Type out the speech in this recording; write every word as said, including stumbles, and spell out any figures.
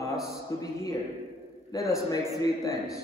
Us to be here. Let us make three tents.